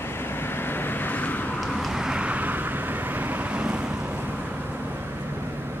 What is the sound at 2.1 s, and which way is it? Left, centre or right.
Vehicle, right.